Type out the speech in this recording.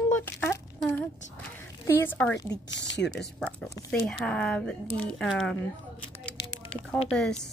Look at that. These are the cutest bridles. They have the, they call this